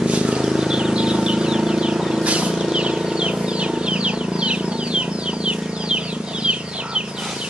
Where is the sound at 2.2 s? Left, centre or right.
Right.